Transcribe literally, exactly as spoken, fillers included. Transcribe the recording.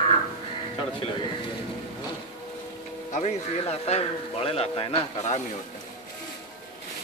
चलो अच्छी लगेगी। अभी ये लाता है, वो बड़े लाता है ना, खराब नहीं होता।